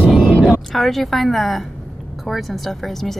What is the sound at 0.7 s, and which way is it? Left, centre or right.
Speech, centre.